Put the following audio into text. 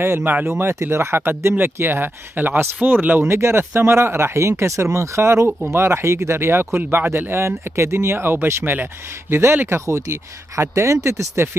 هاي المعلومات اللي راح أقدم لك إياها. العصفور لو نقر الثمرة راح ينكسر منخاره وما راح يقدر ياكل بعد الآن أكاديميا أو بشملة. لذلك أخوتي حتى أنت تستفيد.